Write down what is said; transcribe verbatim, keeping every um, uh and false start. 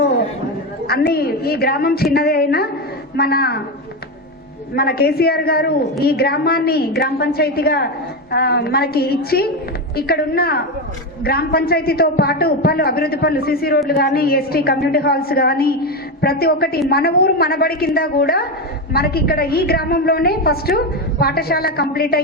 అన్ని ఈ గ్రామం చిన్నదే అయినా మన మన కేసీఆర్ గారు ఈ గ్రామాన్ని గ్రామ పంచాయతీగా ఆ, మనకి ఇచ్చి ఇక్కడున్న గ్రామ పంచాయతీతో పాటు పలు అభివృద్ధి పనులు, సీసీ రోడ్లు కానీ, ST community halls కానీ, ప్రతి ఒక్కటి మన ఊరు మనబడి కింద కూడా మనకి ఇక్కడ ఈ గ్రామంలోనే ఫస్ట్ పాఠశాల కంప్లీట్.